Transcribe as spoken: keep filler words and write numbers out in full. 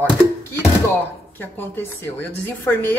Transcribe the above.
Olha, que dó que aconteceu. Eu desenformei.